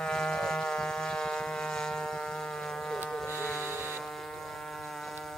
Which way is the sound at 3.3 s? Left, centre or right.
Left.